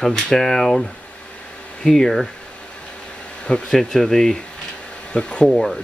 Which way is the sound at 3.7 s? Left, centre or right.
Centre.